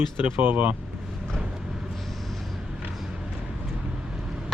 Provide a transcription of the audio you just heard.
Strefowa.